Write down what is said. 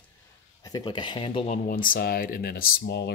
I think like a handle on one side and then a smaller